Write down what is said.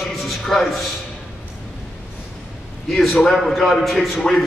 Jesus Christ. He is the Lamb of God who takes away the